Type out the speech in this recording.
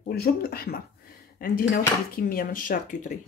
والجبن الأحمر. عندي هنا واحد الكمية من ال charcuterie.